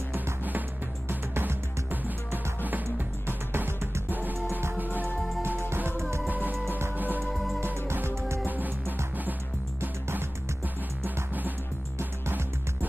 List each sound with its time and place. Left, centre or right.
0.1 s music: right
1.0 s music: right
5.8 s music: right
6.2 s music: right
7.2 s music: centre
7.6 s music: right
11.1 s music: right
12.0 s music: right